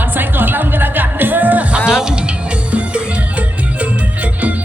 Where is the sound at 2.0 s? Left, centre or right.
Centre.